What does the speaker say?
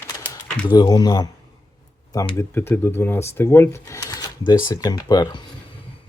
двигуна. Там від 5 до 12 вольт, 10 ампер.